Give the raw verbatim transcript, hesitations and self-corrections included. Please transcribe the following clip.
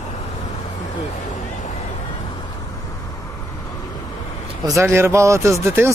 Взагалі рибалити з дитинства?